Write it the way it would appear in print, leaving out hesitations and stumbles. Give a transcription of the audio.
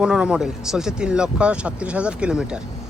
15 model, চলছে 3,37,000 kilometre.